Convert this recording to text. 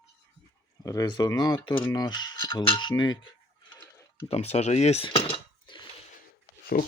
Резонатор наш, глушник. Ну, там сажа є. Що?